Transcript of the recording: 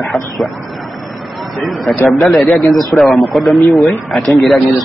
Hafsa. Kati Abdallah yali agenze sula wa mukodomi we, ate ng'era agenze.